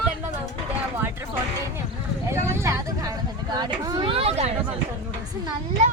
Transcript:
നമുക്ക് വാട്ടർ ഫൗണ്ടൈനും എല്ലാതും കാണുന്നുണ്ട്. ഗാർഡൻ ഫുള്ള് കാണുന്നുണ്ട്. നല്ല.